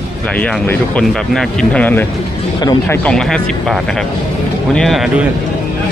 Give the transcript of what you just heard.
หลายอย่างเลยทุกคนแบบน่ากินทั้งนั้นเลย ขนมไทยกล่องละ50 บาทนะครับวันนี้ดูเนี่ย